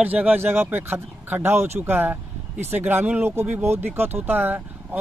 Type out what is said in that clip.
हर जगह जगह पे खड्डा हो चुका है। इससे ग्रामीण लोगों को भी बहुत दिक्कत होता है।